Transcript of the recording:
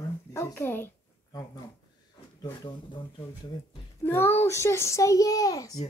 Okay. No, no. Don't throw it away. No, just say yes. Yes.